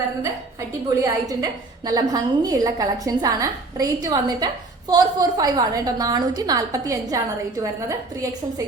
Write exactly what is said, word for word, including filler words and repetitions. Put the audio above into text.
വരുന്നത്. അടിപൊളി ആയിട്ടുണ്ട്. നല്ല ഭംഗിയുള്ള കളക്ഷൻസ് ആണ്. റേറ്റ് വന്നിട്ട് four four five ആണ് കേട്ടോ. നാനൂറ്റി നാൽപ്പത്തി അഞ്ചാണ് റേറ്റ് വരുന്നത്. Three X L.